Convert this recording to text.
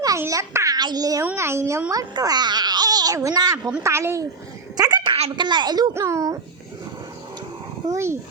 ไงแล้วตายแล้วไงแล้วเมื่อกว่า หัวหน้าผมตายเลยฉันก็ตายเหมือนกันเลยไอ้ลูกน้อง เฮ้ย